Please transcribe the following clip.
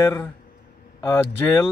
Gel.